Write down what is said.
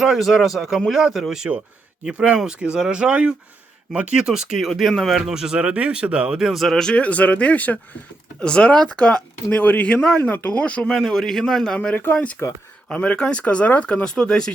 Зараз акумулятори, ось о, Дніпремовський заряджаю. Макітовський один, напевно, вже зарядився, да, один зарядився. Зарядка не оригінальна, того що в мене оригінальна американська. Американська зарядка на 110.